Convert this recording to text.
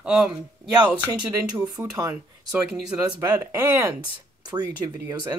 Yeah, I'll change it into a futon so I can use it as a bed and for YouTube videos. And